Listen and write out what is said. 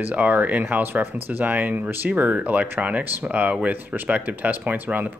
Is our in-house reference design receiver electronics with respective test points around the